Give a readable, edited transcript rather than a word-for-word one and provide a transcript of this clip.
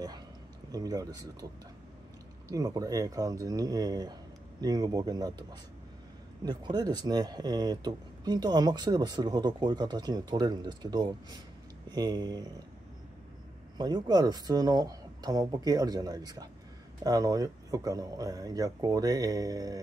ミラーレスで撮って、今これ、完全に、リングボケになってます。で、これですね、ピントを甘くすればするほどこういう形に撮れるんですけど、よくある普通の玉ボケあるじゃないですか。よく逆光で、